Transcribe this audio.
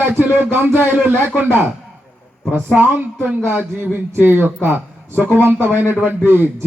గంజాయిలు లేకుండా ప్రశాంతంగా జీవించే యొక్క సుఖవంతమైనటువంటి.